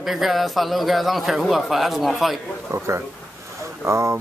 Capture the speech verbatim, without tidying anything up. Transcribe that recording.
Big guys, fight little guys. I don't care who I fight. I just want to fight. Okay. Um.